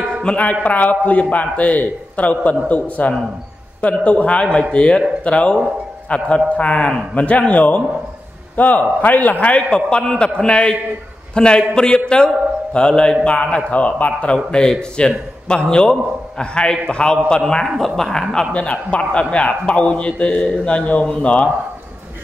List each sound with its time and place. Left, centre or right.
0.3 s speech: centre
0.7 s a man's voice: left
9.7 s a man's voice: centre
17.7 s a man's voice: centre
18.5 s speech: left